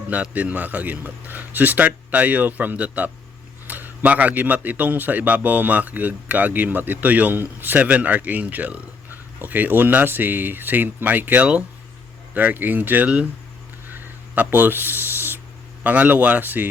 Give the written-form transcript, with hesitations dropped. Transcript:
Natin, mga kagimat. So start tayo from the top. Mga kagimat, itong sa ibabaw, mga kagimat, ito yung Seven Archangel. Okay, una si Saint Michael, the Archangel. Tapos pangalawa si